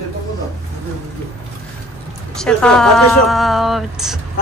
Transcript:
Check out.